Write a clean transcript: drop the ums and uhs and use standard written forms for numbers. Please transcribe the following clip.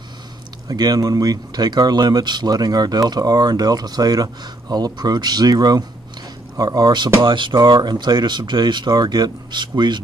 Again, when we take our limits, letting our delta r and delta theta all approach 0, our r sub I star and theta sub j star get squeezed.